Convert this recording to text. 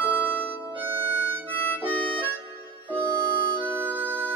(no speech)